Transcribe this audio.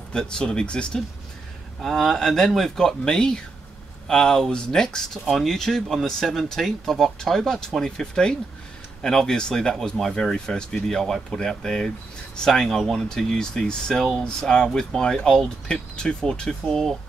That sort of existed. And then we've got me, was next on YouTube on the 17th of October 2015. And obviously that was my very first video I put out there saying I wanted to use these cells with my old PIP 2424.